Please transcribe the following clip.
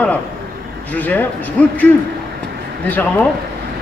Voilà, je gère, je recule légèrement.